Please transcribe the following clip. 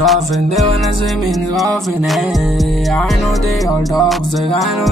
Coffin, they wanna see me in coffin, hey. I know they all toxic, I know.